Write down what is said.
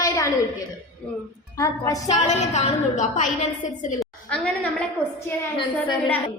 ആണ് കിട്ടിയത്. കുറച്ചാളല്ലേ കാണുന്നുള്ളൂ, അപ്പൊ അതിനനുസരിച്ചല്ലേ. അങ്ങനെ നമ്മളെ ക്വസ്റ്റ്യൻ ആൻസർ.